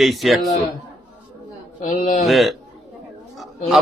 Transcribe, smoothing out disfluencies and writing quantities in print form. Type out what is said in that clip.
আইছি একশো যে।